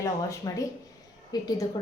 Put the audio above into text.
ಎಲ್ಲ ವಾಶ್ ಮಾಡಿ ಇಟ್ಟಿದ್ದು ಕೂಡ.